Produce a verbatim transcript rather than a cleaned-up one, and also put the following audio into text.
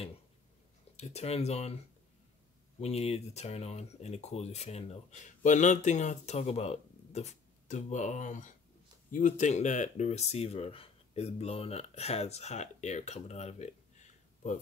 It turns on when you need it to turn on, and it cools your fan though. But another thing I have to talk about, the, the um, you would think that the receiver is blowing out, has hot air coming out of it, but